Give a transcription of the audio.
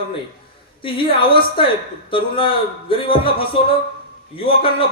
नाही. ती ही अवस्था आहे. तरुणा गरिबांना फसवलं, युवकांना.